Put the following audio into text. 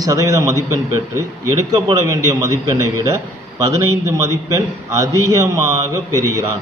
சதவீத மதிப்பெண் பெற்று எடுக்கப்பட வேண்டிய மதிப்பெண்ணை விட 15 மதிப்பெண் அதிகமாக பெறுகிறான்.